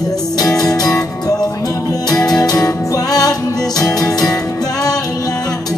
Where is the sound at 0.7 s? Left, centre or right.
Left.